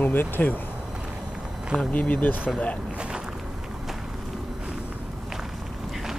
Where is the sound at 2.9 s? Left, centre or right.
Centre.